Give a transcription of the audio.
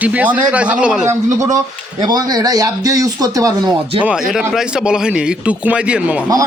অনেক ভালো ভালো। কিন্তু কোনো, এবং এটা অ্যাপ দিয়ে ইউজ করতে পারবেন মামা। মামা, এটার প্রাইসটা বলা হয়নি, একটু কমাই দিয়েন মামা। মামা।